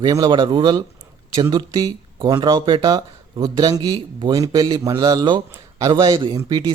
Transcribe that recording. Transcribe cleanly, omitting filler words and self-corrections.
Vemulawada rural, Chandurthi, Konaraopet, Rudrangi, Boinapalli మండలాల్లో 65 MPTC.